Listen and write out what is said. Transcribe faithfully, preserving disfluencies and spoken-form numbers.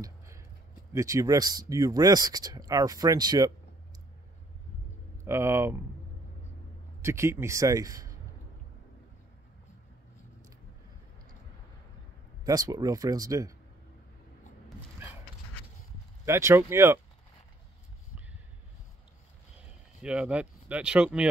That you risked, you risked our friendship um, to keep me safe. That's what real friends do. That choked me up. Yeah, that, that choked me up.